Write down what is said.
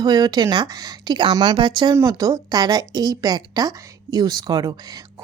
হয়ে ওঠে না, ঠিক আমার বাচ্চার মতো, তারা এই প্যাকটা ইউজ করো।